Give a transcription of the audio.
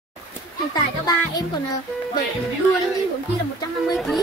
Hiện tại các ba em còn bể luôn chứ huống chi là 150 kg.